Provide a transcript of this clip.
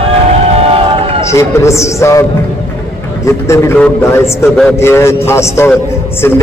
Chief minister साहब, जितने भी लोग डाइस पे बैठे हैं, खासतौर सिंध।